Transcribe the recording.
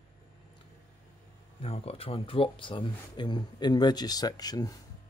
Now I've got to try and drop some in Reg's section.